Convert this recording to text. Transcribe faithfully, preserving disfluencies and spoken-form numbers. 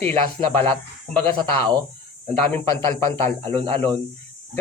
Tilas na balat, kumbaga sa tao, ang daming pantal-pantal, alon-alon.